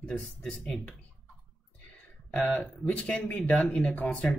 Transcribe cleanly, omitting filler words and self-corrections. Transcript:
this entry, which can be done in a constant